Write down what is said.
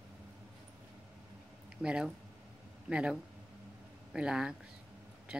Meadow, Meadow, relax.